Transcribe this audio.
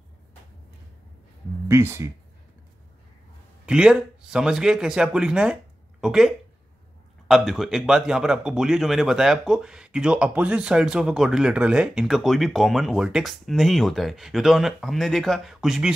BC। Clear, समझ गए कैसे आपको लिखना है? ओके, अब देखो एक बात यहां पर आपको बोलिए जो मैंने बताया आपको कि जो opposite sides of a quadrilateral है इनका कोई भी कॉमन वर्टेक्स नहीं होता है। ये तो हमने देखा, कुछ भी।